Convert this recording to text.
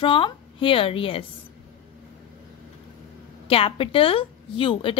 From here, yes. Capital U. It